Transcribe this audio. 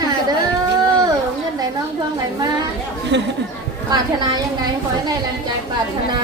เด้อเงินไหลน้องทองไหลมา ปรารถนายังไงขอให้ได้แรงใจปรารถนา